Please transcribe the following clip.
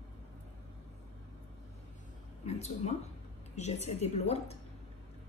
هانتوما جات هذه بالورد.